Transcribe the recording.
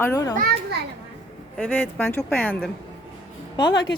Aurora. Daha güzel ama. Evet, ben çok beğendim. Vallahi.